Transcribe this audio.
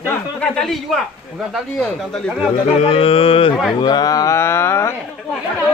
Pegang tali juga. Pegang tali ya. Pegang tali. Dua.